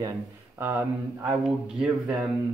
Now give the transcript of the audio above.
I will give them.